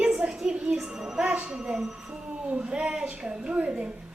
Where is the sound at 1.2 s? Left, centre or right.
Right.